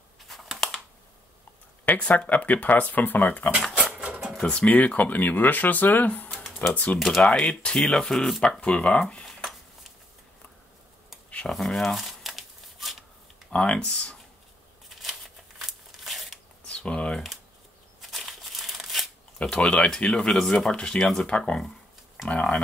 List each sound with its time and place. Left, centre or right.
0.3 s typing: centre
2.0 s speech: left
3.7 s dog: right
4.4 s speech: left
4.7 s speech: left
7.3 s speech: centre
11.5 s crumpling: centre
13.5 s speech: left
15.6 s crumpling: centre
16.6 s typing: left
18.1 s crumpling: centre
19.5 s speech: centre
21.0 s speech: centre
21.3 s speech: centre